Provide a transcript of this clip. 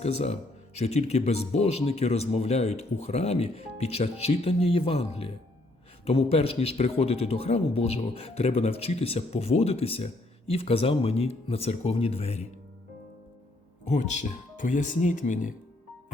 Сказав, що тільки безбожники розмовляють у храмі під час читання Євангелія. Тому, перш ніж приходити до храму Божого, треба навчитися поводитися, і вказав мені на церковні двері. Отче, поясніть мені,